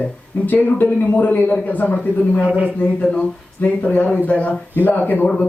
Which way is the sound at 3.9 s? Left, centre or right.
Left.